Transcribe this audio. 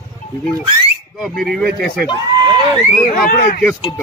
ఇది మీరు ఇవే చేసేది, అప్పుడే ఇది చేసుకుంటారు.